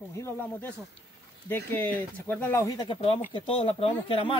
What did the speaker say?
Con Gilo hablamos de eso, de que, ¿se acuerdan la hojita que probamos, que todos la probamos que era mala?